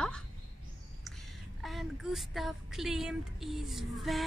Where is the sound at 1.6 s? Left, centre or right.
Centre.